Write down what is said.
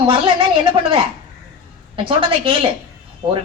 வரலன்னா நீ என்ன பண்ணுவ? நான் சொல்றதை கேளு. ஒரு